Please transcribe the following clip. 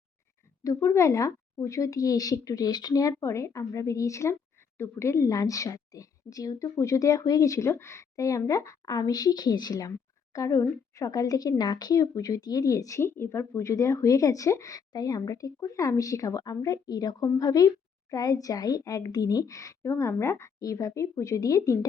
দুপুরবেলা পুজো দিয়ে এসে একটু রেস্ট নেওয়ার পরে আমরা বেরিয়েছিলাম দুপুরের লাঞ্চ সারতে। যেহেতু পুজো দেওয়া হয়ে গেছিলো, তাই আমরা আমিষই খেয়েছিলাম, কারণ সকাল থেকে না খেয়েও পুজো দিয়ে দিয়েছি। এবার পুজো দেওয়া হয়ে গেছে, তাই আমরা ঠিক করে আমিষই খাবো। আমরা এরকমভাবেই প্রায় যাই একদিনে এবং আমরা এইভাবেই পুজো দিয়ে দিনটা।